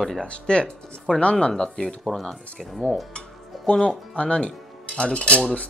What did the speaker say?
取り出して、これ何なんだっていうところなんですけども、ここの穴にアルコールス